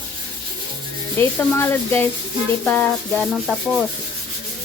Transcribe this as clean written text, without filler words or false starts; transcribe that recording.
Dito mga lod guys, hindi pa ganong tapos.